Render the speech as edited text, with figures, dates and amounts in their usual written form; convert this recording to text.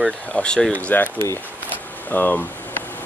I'll show you exactly.